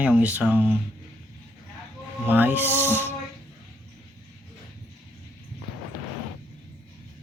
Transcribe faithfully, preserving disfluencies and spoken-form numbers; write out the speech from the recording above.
Yung isang mais.